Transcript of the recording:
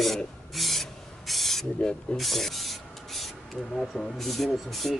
You're good. You're natural. And if you give it some shape.